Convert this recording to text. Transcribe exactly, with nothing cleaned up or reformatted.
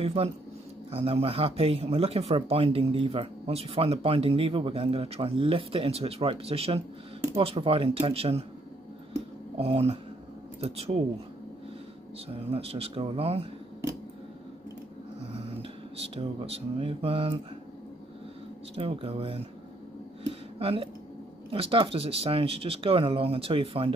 Movement, and then we're happy, and we're looking for a binding lever. Once we find the binding lever, we're then going to try and lift it into its right position whilst providing tension on the tool. So let's just go along, and still got some movement, still going, and as daft as it sounds, you're just going along until you find